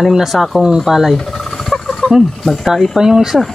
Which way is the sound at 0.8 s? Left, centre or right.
Centre.